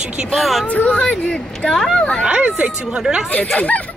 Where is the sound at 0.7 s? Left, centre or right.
Left.